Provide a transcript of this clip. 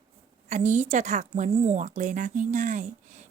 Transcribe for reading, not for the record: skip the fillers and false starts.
อันนี้จะถักเหมือนหมวกเลยนะง่ายๆ